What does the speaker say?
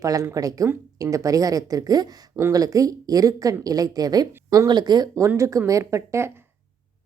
பலன் கிடைக்கும். இந்த பரிகாரத்திற்கு உங்களுக்கு எருக்கன் இலை தேவை. உங்களுக்கு ஒன்றுக்கு மேற்பட்ட.